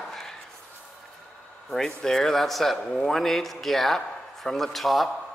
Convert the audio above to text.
Right there, that's that 1/8 gap from the top.